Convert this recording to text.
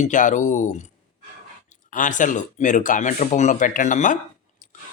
ఆన్సర్లు మీరు కామెంట్ రూపంలో పెట్టండి అమ్మా.